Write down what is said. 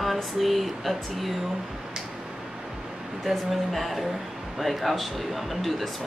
Honestly, up to you. It doesn't really matter. Like, I'll show you. I'm gonna do this one.